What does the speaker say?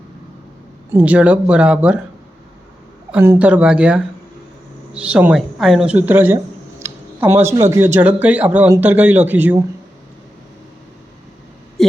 ઝડપ બરાબર અંતર ભાગ્યા સમય, આ એનું સૂત્ર છે. આમાં શું લખ્યું? ઝડપ કઈ, આપણે અંતર કઈ લખીશું?